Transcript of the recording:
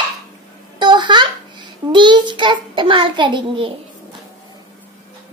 तो हम दीज का इस्तेमाल करेंगे।